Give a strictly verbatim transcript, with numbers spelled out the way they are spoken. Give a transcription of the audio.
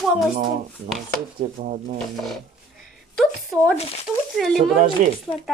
Полностью. Но, но сыпьте по одной. Тут сода, тут лимонная Подожди. Кислота.